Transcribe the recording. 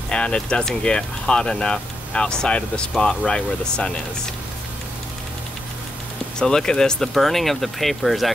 And it doesn't get hot enough outside of the spot right where the sun is. So look at this, the burning of the paper is